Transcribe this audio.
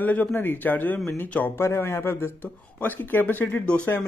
जो अपना rechargeable mini chopper है और यहाँ पे आप देखते हो और इसकी कैपेसिटी 200 ml।